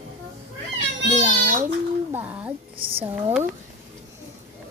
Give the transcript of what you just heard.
Blind bag. So,